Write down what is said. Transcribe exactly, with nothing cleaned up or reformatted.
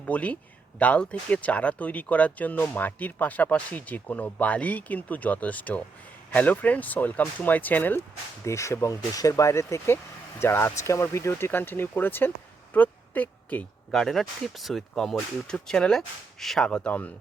বলি, ডাল থেকে চারা তৈরি করার জন্য মাটির পাশাপাশি যে কোনো বালিই কিন্তু যথেষ্ট। Hello friends, welcome to my channel. দেশ এবং দেশের বাইরে থেকে যারা আজকে আমার ভিডিওটি কন্টিনিউ করেছেন, প্রত্যেককেই Gardener Tips with Kamal YouTube চ্যানেলে স্বাগতম।